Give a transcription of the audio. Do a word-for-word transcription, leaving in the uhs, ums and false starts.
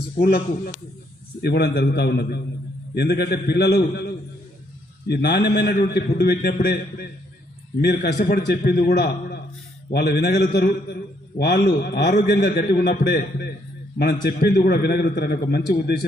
స్కూళ్లకు ఇవ్వడం జరుగుతూ ఉన్నది. ఎందుకంటే పిల్లలు ఈ నాణ్యమైనటువంటి ఫుడ్ పెట్టినప్పుడే మీరు కష్టపడి చెప్పింది కూడా వాళ్ళు వినగలుగుతారు. వాళ్ళు ఆరోగ్యంగా గట్టిగా ఉన్నప్పుడే మనం చెప్పింది కూడా వినగలుగుతారు అనే ఒక మంచి ఉద్దేశం.